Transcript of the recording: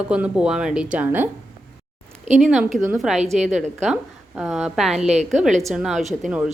ഒന്ന് പോകാൻ വേണ്ടിയിട്ടാണ്. ഇനി നമുക്കിതൊന്ന് ഫ്രൈ ചെയ്തെടുക്കാം. പാനിലേക്ക് വെളിച്ചെണ്ണ ആവശ്യത്തിന്.